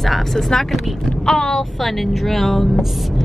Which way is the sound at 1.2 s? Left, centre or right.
Centre.